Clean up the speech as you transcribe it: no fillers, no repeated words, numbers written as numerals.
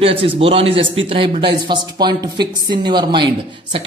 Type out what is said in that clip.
Axis, boron is sp3 hybridized. First point to fix in your mind. Second